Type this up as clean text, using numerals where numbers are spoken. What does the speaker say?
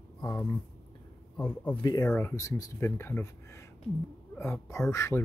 of the era, who seems to have been kind of partially